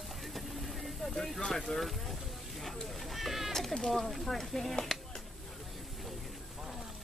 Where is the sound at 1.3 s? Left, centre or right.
Centre.